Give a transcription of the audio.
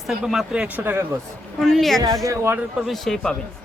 থাকবে মাত্র 100 টাকা গজ। অনলি যে আগে অর্ডার করবেন সেই পাবেন।